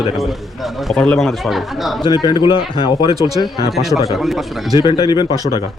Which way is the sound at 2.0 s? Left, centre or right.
Centre.